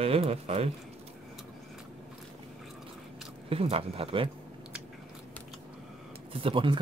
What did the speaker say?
That's fine. This is nice and peppery. This the one's.